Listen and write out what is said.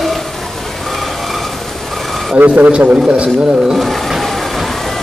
Ahí está hecha bolita la señora, ¿verdad?